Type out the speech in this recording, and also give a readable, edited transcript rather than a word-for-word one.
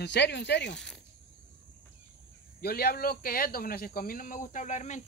En serio, en serio. Yo le hablo que es, don Francisco. A mí no me gusta hablar mentiras.